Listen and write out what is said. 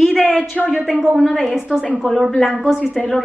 Y de hecho yo tengo uno de estos en color blanco, si ustedes lo